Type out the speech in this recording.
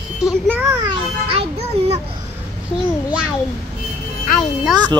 No, I don't know Hindi. I know.